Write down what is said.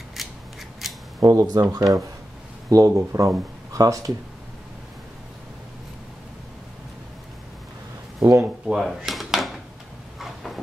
All of them have logo from Husky. Long pliers.